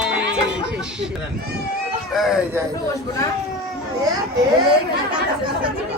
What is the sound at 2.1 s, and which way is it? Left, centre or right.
Speech, centre.